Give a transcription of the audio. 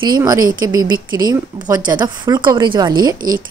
Cream और एक है बीबी क्रीम, बहुत ज़्यादा फुल कवरेज वाली है। एक।